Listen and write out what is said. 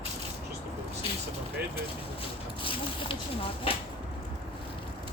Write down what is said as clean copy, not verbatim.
Шостак Олексій, Собака Ебі піднята рука. Можете починати.